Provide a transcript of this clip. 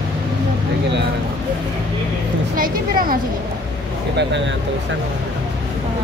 Iki larang. Lah iki piro, Mas, iki? Iki 400-an.